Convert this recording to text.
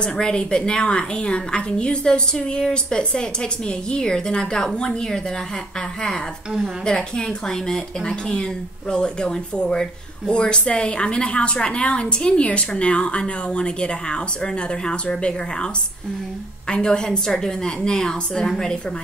Ready, but now I am. I can use those 2 years, but say it takes me a year, then I've got 1 year that I have that I can claim it and I can roll it going forward. Or say I'm in a house right now, and 10 years from now, I know I want to get a house or another house or a bigger house. I can go ahead and start doing that now so that I'm ready for my